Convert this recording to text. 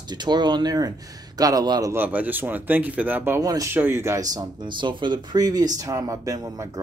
Tutorial on there and got a lot of love. I just want to thank you for that, but I want to show you guys something. So for the previous time I've been with my